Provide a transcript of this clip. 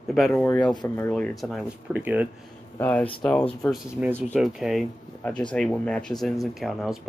The Battle Royale from earlier tonight was pretty good. Styles versus Miz was okay. I just hate when matches ends in countouts,